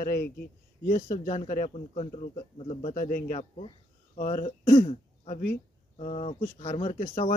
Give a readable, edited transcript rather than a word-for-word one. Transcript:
रहेगी, ये सब जानकारी अपन कंट्रोल मतलब बता देंगे आपको। और अभी कुछ फार्मर के सवाल।